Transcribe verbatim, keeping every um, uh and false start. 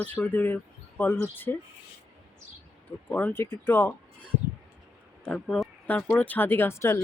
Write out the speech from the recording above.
বছর ধরে ফল হচ্ছে। তো করমচা একটু টক, তারপর তারপরও ছাদে গাছটা।